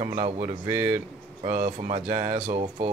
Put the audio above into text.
Coming out with a vid for my Giant SO4.